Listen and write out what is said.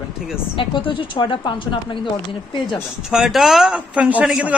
ঠিক আছে। এক কথা হচ্ছে ছয়টা ফাংশন আপনার কিন্তু অরিজিনাল পেয়ে যাবেন। ছয়টা ফাংশনই কিন্তু।